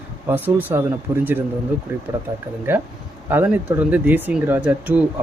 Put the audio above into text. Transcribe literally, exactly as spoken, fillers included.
வசூல் சாதனை புரிஞ்சிருந்தது வந்து குறிப்பிடத்தக்கதுங்க. அதனைத் தொடர்ந்து தேசிங் ராஜா டூ.